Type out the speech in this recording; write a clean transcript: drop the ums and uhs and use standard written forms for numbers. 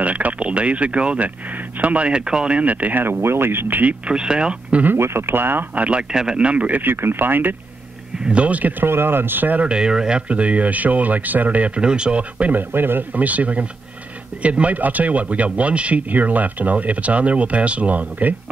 A couple days ago that somebody had called in that they had a Willys Jeep for sale with a plow. I'd like to have that number if you can find it. Those get thrown out on Saturday or after the show, like Saturday afternoon. So wait a minute. Let me see if I can. It might. I'll tell you what. We got one sheet here left, and if it's on there, we'll pass it along. Okay?